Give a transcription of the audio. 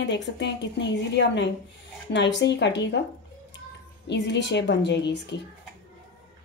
देख सकते हैं कितने इजीली आप नाइफ से ही काटिएगा, इजीली शेप बन जाएगी इसकी।